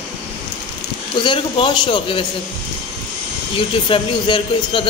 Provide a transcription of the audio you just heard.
उज़ैर को बहुत शौक़ है वैसे यूट्यूब फैमिली, उज़ैर को इस कदर।